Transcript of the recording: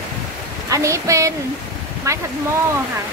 อันนี้เป็นไม้ขัดหม้อค่ะ